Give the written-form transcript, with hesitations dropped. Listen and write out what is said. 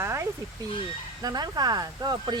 ายสิบปี ดังนั้นค่ะก็เปลี่ยน